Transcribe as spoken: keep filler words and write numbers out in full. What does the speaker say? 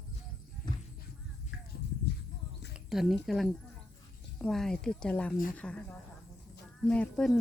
ตอนนี้กำลัง ไหว้ที่จะรำนะคะ แม่เปิ้ล